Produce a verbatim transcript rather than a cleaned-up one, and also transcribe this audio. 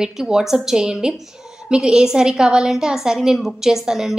ఎయిట్కి వాట్సాప్ చేయండి. మీకు ఏ శారీ కావాలంటే ఆ శారీ నేను బుక్ చేస్తానండి.